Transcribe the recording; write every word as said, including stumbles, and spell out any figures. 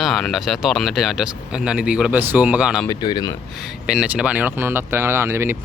കാണുന്നുണ്ട്, പക്ഷേ അത് തുറന്നിട്ടില്ല. മറ്റേ എന്താണ് ഇതിൽ കൂടെ ബസ് പോകുമ്പോൾ കാണാൻ പറ്റുമായിരുന്നു. ഇപ്പം എൻ എച്ചിന്റെ പണി നടക്കുന്നതുകൊണ്ട് അത്ര അങ്ങനെ കാണുന്നില്ല. പിന്നെ.